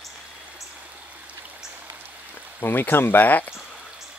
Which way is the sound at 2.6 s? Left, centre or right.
Left.